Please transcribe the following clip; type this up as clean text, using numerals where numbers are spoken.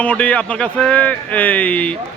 মোটামুটি আপনার কাছে এই।